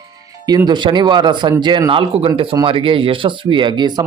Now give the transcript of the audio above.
ಇಂದು ಶನಿವಾರ ಸಂಜೆ 4 ಗಂಟೆ ಸುಮಾರಿಗೆ ಯಶಸ್ವಿಯಾಗಿ.